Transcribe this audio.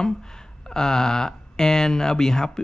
And I'll be happy.